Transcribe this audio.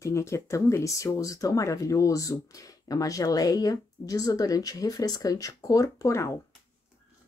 Tem aqui, é tão delicioso, tão maravilhoso. É uma geleia desodorante refrescante corporal.